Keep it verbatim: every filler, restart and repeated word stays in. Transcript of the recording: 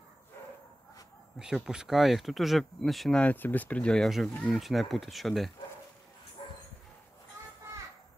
Все пускаю їх. Тут уже починається беспредел, я вже починаю путати, що де.